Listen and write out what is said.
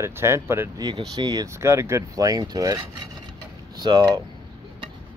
A tent, but you can see it's got a good flame to it. So.